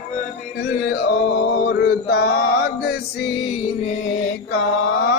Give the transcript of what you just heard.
दिल और दाग सीने का।